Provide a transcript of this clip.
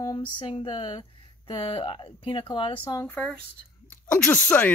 Holmes sing the Pina Colada song first? I'm just saying.